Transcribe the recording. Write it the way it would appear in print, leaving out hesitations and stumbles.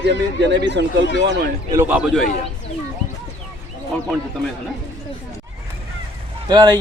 જેને બી સંકલ્પ લેવાનો હોય એ લોકો આ બાજુ આવી જાય. કોણ કોણ છે? તમે છો ને? પેલા રહી.